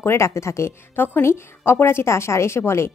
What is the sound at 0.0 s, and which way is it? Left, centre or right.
A woman's voice, left.